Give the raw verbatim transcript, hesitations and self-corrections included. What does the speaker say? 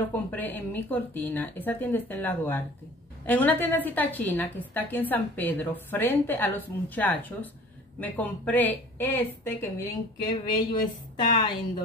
Lo compré en Mi Cortina. Esa tienda está en La Duarte. En una tiendecita china que está aquí en San Pedro, frente a los muchachos, me compré este que miren qué bello está en.